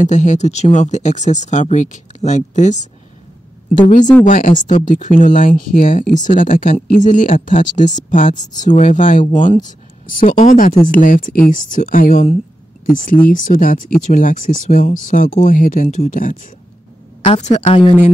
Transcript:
Went ahead to trim off the excess fabric like this. The reason why I stopped the crinoline here is so that I can easily attach this part to wherever I want. So all that is left is to iron the sleeve so that it relaxes well. So I'll go ahead and do that. After ironing,